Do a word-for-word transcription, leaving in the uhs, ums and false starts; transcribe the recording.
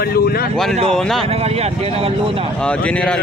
Luna. Juan Luna. General yan, General Luna. Ah, General.